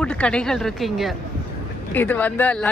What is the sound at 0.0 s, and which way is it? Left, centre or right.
Speech, centre.